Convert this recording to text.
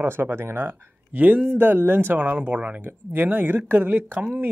கேமராஸில் பார்த்தீங்கன்னா எந்த லென்ஸை வேணாலும் போடலாம் நீங்கள். ஏன்னா இருக்கிறதுலே கம்மி.